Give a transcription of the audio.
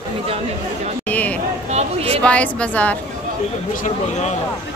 ये स्पाइस बाजार।